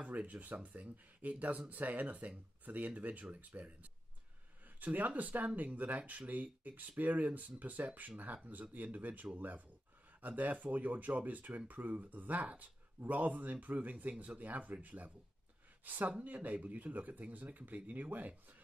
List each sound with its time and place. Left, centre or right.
0.0 s speech: right